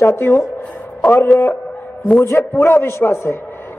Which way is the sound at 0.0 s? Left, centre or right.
Left.